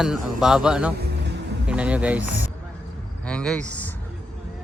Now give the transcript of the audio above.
Ang baba, no? Tingnan nyo, guys. Ayan, guys.